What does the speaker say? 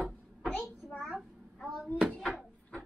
Thanks, Mom. I love you too.